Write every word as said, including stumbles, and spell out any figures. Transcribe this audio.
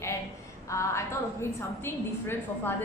And uh, I thought of doing something different for Father's.